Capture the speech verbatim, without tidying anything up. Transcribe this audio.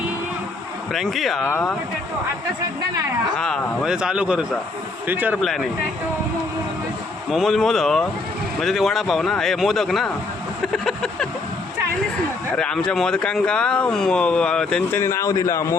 फ्रँकी हा. पोटॅटो आता सध्या नाही हा. हा, म्हणजे चालू करूचा future planning. Potato, momos. Momos, modak म्हणजे ते वडापाव ना, हे मोदक ना? चायनीज मोदक. अरे, आमच्या मोदकांका मो- त्यांच्यानी नाव दिला.